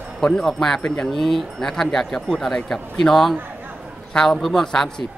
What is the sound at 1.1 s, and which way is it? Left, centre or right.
A man's voice, centre.